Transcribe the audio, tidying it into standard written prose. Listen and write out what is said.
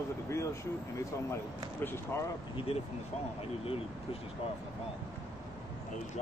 Was at the video shoot and they told him like push his car up, and he did it from the phone. Like he was literally pushing his car up from the phone. Like, he was